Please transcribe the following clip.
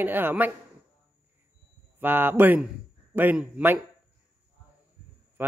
Nữa là mạnh và bền, bền mạnh.